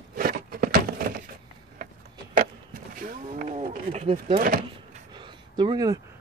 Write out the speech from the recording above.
Connect that. Then we're gonna